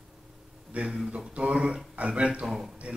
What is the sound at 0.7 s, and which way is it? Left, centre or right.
Speech, right.